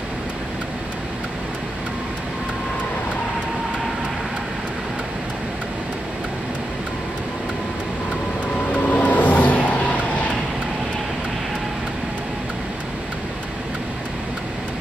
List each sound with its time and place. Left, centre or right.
8.8 s vehicle: left